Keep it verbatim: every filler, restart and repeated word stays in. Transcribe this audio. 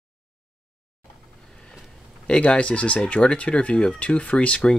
Hey guys, this is a Droiditude review of two free screen